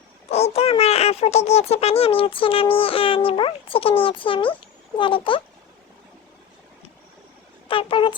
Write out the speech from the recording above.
এই তো আমার ফুটে গিয়েছে পানি, আমি হচ্ছে নামিয়ে নেব, ছেঁকে নিয়েছি আমি জালিতে। তারপর হচ্ছে।